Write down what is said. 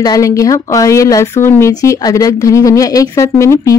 डालेंगे हम। और ये लहसुन, मिर्ची, अदरक, धनिया एक साथ मैंने पीस।